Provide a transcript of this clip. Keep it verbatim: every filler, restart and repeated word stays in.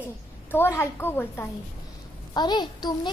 थोर Hulk को बोलता है, अरे तुमने।